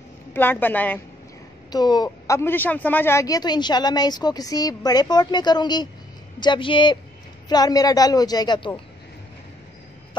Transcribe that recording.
Plant बना है। तो अब मुझे समझ आ गया, तो इंशाल्लाह मैं इसको किसी बड़े पॉट में करूँगी जब ये फ्लावर मेरा डल हो जाएगा तो।